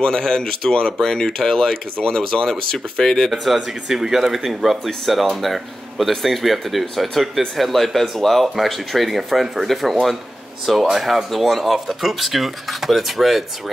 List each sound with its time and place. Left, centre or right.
0.0 s speech: centre
3.5 s speech: centre